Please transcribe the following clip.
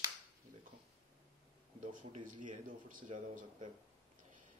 ये देखो 2 foot easily है, 2 फुट से ज़्यादा हो सकता है।